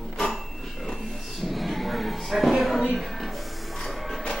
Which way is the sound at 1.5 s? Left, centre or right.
Centre.